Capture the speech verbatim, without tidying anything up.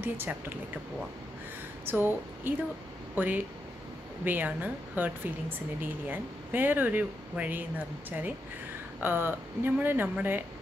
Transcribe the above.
പുതിയ ചാപ്റ്ററിലേക്ക് പോവാം. സോ ഇത് ഒരു വേ ആണ് ഹേർട്ട് ഫീലിങ്സിനെ ഡീൽ ചെയ്യാൻ. വേറൊരു വഴി എന്ന് വെച്ചാൽ നമ്മൾ നമ്മുടെ